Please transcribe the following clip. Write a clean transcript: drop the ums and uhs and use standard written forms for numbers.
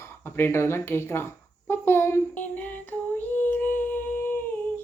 அப்படின்றதெல்லாம் கேட்குறான். பார்ப்போம்.